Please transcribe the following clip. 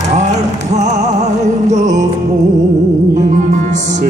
I'm kind of homesick.